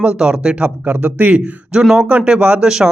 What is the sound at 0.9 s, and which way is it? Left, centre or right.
Speech, right.